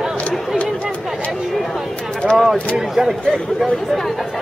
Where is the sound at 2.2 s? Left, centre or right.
Centre.